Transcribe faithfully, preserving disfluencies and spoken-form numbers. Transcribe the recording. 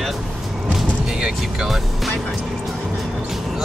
Yeah, you gotta keep going. My car's not yours.